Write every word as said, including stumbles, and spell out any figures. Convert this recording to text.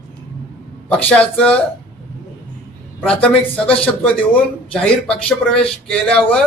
पक्षाचं प्राथमिक सदस्यत्व देऊन जाहीर पक्षप्रवेश केल्यावर.